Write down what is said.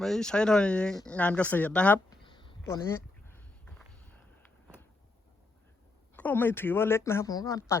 ไว้ใช้ในงานเกษตรนะครับ ตัวนี้ ก็ไม่ถือว่าเล็กนะครับ ผมก็ตัก